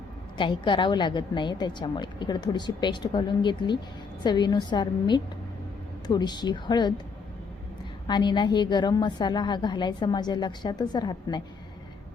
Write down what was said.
काही करावं लागत नाही त्याच्यामुळे. इकडे थोडीशी पेस्ट घालून घेतली, चवीनुसार मीठ, थोडीशी हळद आणि ना हे गरम मसाला हा घालायचा माझ्या लक्षातच राहत नाही.